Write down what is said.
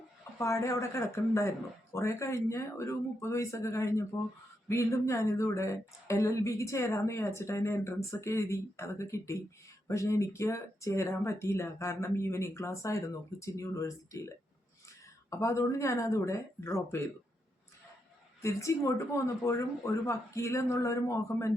പാടെ അവിടെ കിടക്കുന്നുണ്ടായിരുന്നു. കുറേ കഴിഞ്ഞ് ഒരു 30 വയസ്സൊക്കെ കഴിഞ്ഞപ്പോൾ വീണ്ടും ഞാനിതിവിടെ LLBക്ക് ചേരാമെന്ന് വിചാരിച്ചിട്ട് അതിന്റെ എൻട്രൻസ് ഒക്കെ എഴുതി, അതൊക്കെ കിട്ടി. പക്ഷേ എനിക്ക് ചേരാൻ പറ്റിയില്ല. കാരണം ഈവനിങ് ക്ലാസ് ആയിരുന്നു കൊച്ചിൻ യൂണിവേഴ്സിറ്റിയിൽ. അപ്പോൾ അതുകൊണ്ട് ഞാനതിവിടെ ഡ്രോപ്പ് ചെയ്തു. തിരിച്ചിങ്ങോട്ട് പോന്നപ്പോഴും ഒരു വക്കീൽ എന്നുള്ളൊരു മോഹം എന്റെ.